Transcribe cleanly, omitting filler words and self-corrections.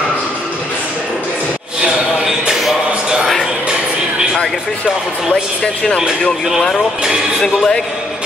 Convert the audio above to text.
All right, gonna finish off with some leg extension. I'm gonna do them unilateral, single leg.